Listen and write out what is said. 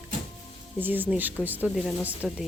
Зі знижкою 199.